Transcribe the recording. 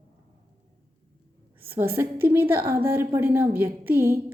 స్వశక్తి మీద ఆధారపడిన వ్యక్తి.